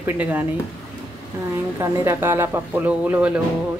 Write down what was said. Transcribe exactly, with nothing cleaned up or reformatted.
పిండి కానీ, ఇంకా అన్ని రకాల పప్పులు, ఉలువలు.